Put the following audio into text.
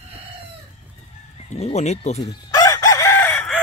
Muy bonito, sí.